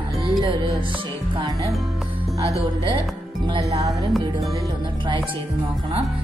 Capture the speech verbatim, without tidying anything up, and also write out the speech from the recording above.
നല്ലൊരു ഷേക്കാണ്. അതുകൊണ്ട് നിങ്ങളെല്ലാവരും വീടുകളിൽ ഒന്ന് ട്രൈ ചെയ്ത് നോക്കണം.